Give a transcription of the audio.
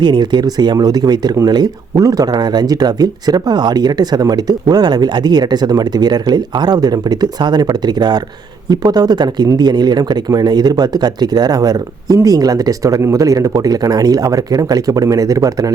அணியில் தேர்வு செய்யாமல் ஒதுக்கி வைத்திருக்கும் நிலையில் உள்ளூர் தொடரான ரஞ்சி டிராபியில் சிறப்பாக ஆடி இரட்டை சதம் அடித்து உலக அளவில் அதிக இரட்டை சதம் அடித்த வீரர்களில் 6வது இடம் பிடித்து சாதனை படைத்திருக்கிறார். இப்போதாவது தனக்கு இந்திய அணியில் இடம் கிடைக்கும் என எதிர்பார்த்து காத்திருக்கிறார் அவர். இந்திய இங்கிலாந்து டெஸ்ட் தொடரின் முதல் 2 போட்டிகளுக்கான அணியில் அவருக்கு இடம் கழிக்கப்படும் என எதிர்பார்த்த.